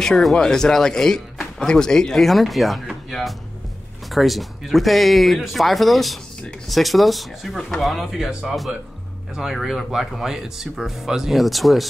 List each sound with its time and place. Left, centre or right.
0.0 s a man's voice: centre